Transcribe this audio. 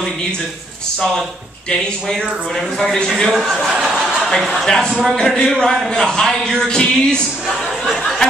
Needs a solid Denny's waiter or whatever the fuck it is you do. Like, that's what I'm gonna do, right? I'm gonna hide your keys. And